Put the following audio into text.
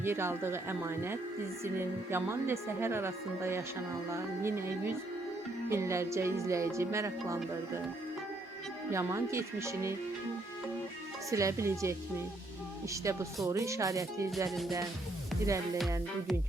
Yer aldığı Əmanət dizisinin Yaman ve Səhər arasında yaşananlar yine yüz binlerce izleyici meraklandırdı. Yaman geçmişini silebilecek mi? İşte bu soru işareti üzerinden ilerleyen bugünkü.